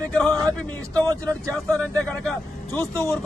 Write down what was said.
విగ్రహం ఆపి మీ ఇష్టం వచ్చినట్టు చేస్తారంటే కనుక చూస్తూ ఊరుకో.